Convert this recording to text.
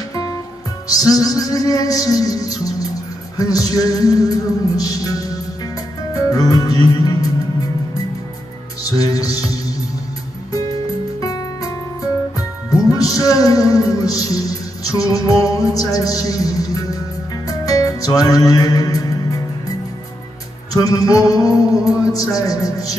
思念是一种很玄的东西，如影随形，无声无息出没在心底，转眼吞没我在。